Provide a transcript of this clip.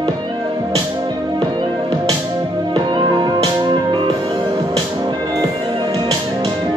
(no speech)